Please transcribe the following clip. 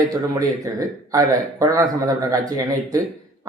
தொடும்படி இருக்கிறது. அதில் கொரோனா சம்பந்தப்பட்ட காட்சியை இணைத்து.